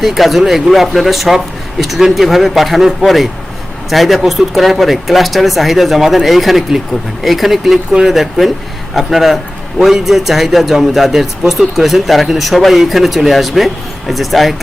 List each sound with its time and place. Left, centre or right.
0.0 s a man's voice: centre